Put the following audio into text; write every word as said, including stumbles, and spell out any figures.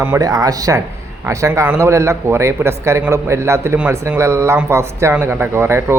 നമ്മുടെ ആശാൻ. ആശാൻ കാണുന്ന പോലെയല്ല, കുറേ പുരസ്കാരങ്ങളും എല്ലാത്തിലും മത്സരങ്ങളെല്ലാം ഫസ്റ്റാണ്. കണ്ട കുറേ.